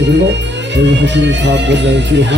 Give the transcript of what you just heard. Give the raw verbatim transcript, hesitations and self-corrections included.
그리고 여기 하신 사업본장의 기록.